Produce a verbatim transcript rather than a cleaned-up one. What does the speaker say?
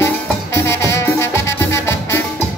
(no speech)